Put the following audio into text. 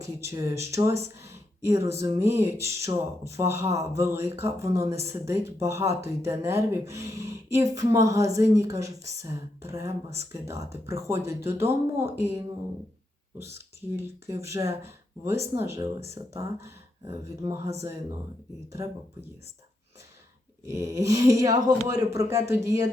Чи щось, і розуміють, що вага велика, воно не сидить, багато йде нервів. І в магазині кажуть, все, треба скидати. Приходять додому і, ну, оскільки вже виснажилися, та, від магазину, і треба поїсти. І я говорю про кето-дієту.